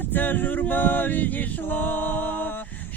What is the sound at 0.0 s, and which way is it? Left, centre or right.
Mantra, left.